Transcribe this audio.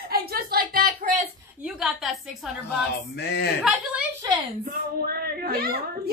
And just like that, Chris, you got that $600. Oh, man. Congratulations. No way. Yeah.